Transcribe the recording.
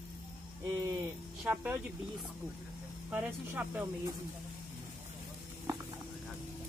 É, chapéu de bispo. Parece um chapéu mesmo.